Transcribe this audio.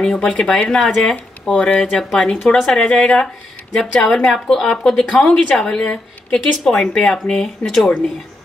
पानी उबल के बाहर ना आ जाए और जब पानी थोड़ा सा रह जाएगा, जब चावल मैं आपको दिखाऊंगी चावल कि किस पॉइंट पे आपने निचोड़ने हैं।